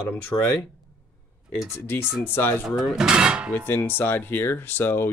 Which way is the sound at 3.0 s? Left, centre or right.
Centre.